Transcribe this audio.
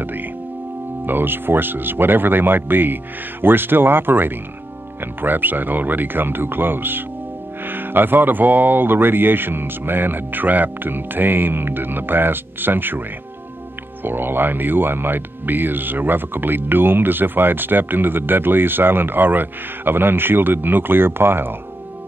Those forces, whatever they might be, were still operating, and perhaps I'd already come too close. I thought of all the radiations man had trapped and tamed in the past century. For all I knew, I might be as irrevocably doomed as if I had stepped into the deadly, silent aura of an unshielded nuclear pile.